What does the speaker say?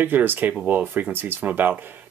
Particular is capable of frequencies from about